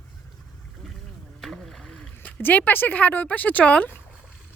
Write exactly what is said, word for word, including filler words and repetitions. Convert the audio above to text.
যেই পাশে ঘাট ওই পাশে চল।